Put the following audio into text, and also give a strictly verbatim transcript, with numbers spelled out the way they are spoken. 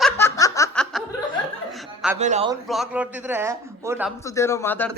ಆಮೇಲೆ ಅವ್ನ್ ಬ್ಲಾಗ್ ನೋಡ್ತಿದ್ರೆ, ಓ, ನಮ್ ಸುದ್ದಿ ಏನೋ ಮಾತಾಡ್ತಿದ್ದ.